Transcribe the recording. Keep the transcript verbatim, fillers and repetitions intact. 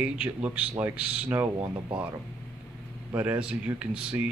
It looks like snow on the bottom, but as you can see,